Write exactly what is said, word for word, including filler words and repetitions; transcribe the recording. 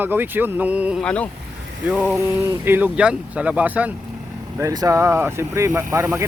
Gawiks yun nung ano, yung ilog dyan sa labasan. Dahil sa siyempre ma- para makita.